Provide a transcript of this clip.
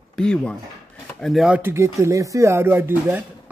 B1. And now to get the left view, how do I do that?